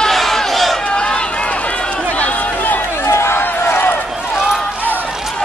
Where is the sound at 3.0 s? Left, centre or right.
Left.